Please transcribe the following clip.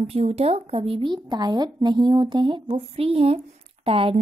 Computer कभी भी tired नहीं होते हैं, वो फ्री हैं, टायर्ड।